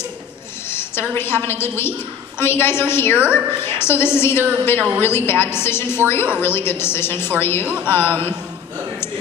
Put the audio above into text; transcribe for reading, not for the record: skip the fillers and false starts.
Is everybody having a good week? I mean, you guys are here, so this has either been a really bad decision for you or a really good decision for you.